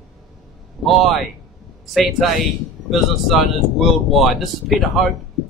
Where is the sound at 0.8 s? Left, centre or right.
Centre.